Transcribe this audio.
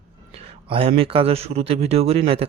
হয় আমি কাজের শুরুতে ভিডিও করি, নয়তো।